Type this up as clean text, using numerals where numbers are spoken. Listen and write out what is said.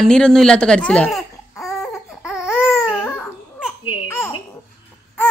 കണ്ണീരൊന്നും ഇല്ലാത്ത കരച്ചിലാ.